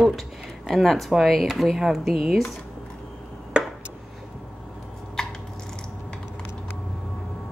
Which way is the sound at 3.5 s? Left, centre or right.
Right.